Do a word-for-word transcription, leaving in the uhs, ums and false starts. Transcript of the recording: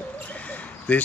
This